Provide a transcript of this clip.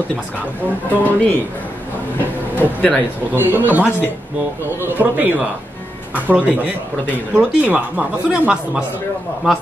ってますか？本当に取ってないです、ほとんど。あ、マジで？もうプロテインは。あ、プロテインね。プロテイン。プロテインはまあ、それは must must must。